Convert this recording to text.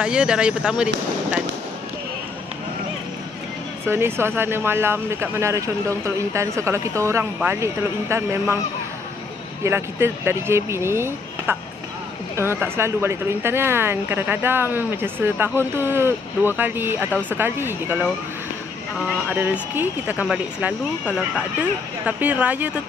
Raya dan raya pertama di Teluk Intan. So ni suasana malam dekat Menara Condong Teluk Intan. So kalau kita orang balik Teluk Intan memang, yelah, kita dari JB ni tak selalu balik Teluk Intan kan. Kadang-kadang macam setahun tu dua kali atau sekali je. Kalau ada rezeki kita akan balik selalu, kalau tak ada. Tapi raya.